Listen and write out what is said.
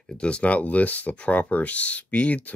It does not list the proper speed to